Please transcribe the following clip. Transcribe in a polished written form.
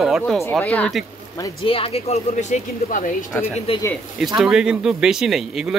Automatic, মানে যে আগে কল করবে সে কিন্তু পাবে। স্টকে কিন্তু এই যে স্টকে কিন্তু বেশি নেই, এগুলো।